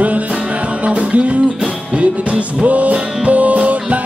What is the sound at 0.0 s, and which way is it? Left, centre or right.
Music, right.